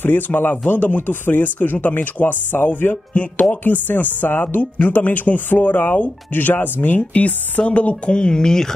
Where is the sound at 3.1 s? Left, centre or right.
Left.